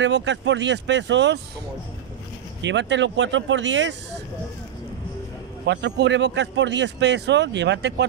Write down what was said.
Cubrebocas por 10 pesos. Llévatelo 4 por 10. 4 cubrebocas por 10 pesos. Llévate 4.